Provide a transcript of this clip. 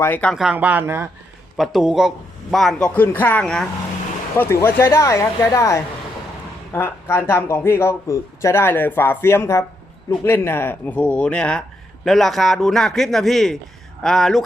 ไว้ข้างๆบ้านนะ ประตูก็บ้านก็ขึ้นข้างนะ ก็ถือว่าใช้ได้ครับใช้ได้ ฮะการทำของพี่ก็คือใช้ได้เลยฝาเฟียมครับ ลูกเล่นนะโอ้โหเนี่ยฮะแล้วราคาดูหน้าคลิปนะพี่ ลูก